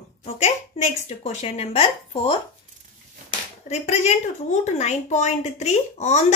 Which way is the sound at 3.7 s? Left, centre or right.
Left.